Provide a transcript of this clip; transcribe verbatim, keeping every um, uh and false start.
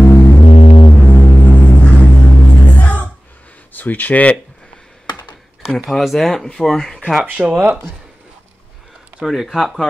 Sweet shit. Gonna pause that before cops show up. It's already a cop car.